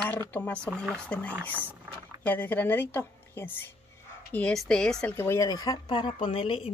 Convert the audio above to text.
Harto más o menos de maíz. Ya desgranadito, fíjense. Y este es el que voy a dejar para ponerle en